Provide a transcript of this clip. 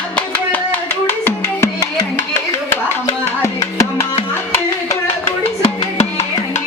ஆத்துக்குள்ள குடிசை கட்டி அங்கிருப்பா மாறி. அம்மா ஆத்துக்குள்ள குடிசை கட்டி.